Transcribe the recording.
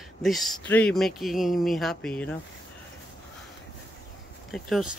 This tree making me happy. Take those.